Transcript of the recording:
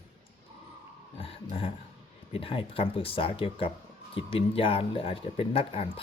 นะฮะเป็นให้คำปรึกษาเกี่ยวกับจิตวิญญาณ หรืออาจจะเป็นนักอ่าน